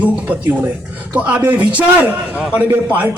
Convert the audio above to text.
ઉદ્યોગપતિઓને. તો આ બે વિચાર અને બે પાર્ટી.